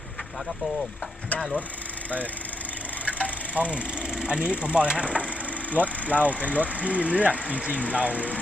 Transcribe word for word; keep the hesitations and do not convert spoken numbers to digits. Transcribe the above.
ฝากระโปรงหน้ารถเปิด ห้องอันนี้ผมบอกเลยฮะ รถเราเป็นรถที่เลือกจริงๆ เรา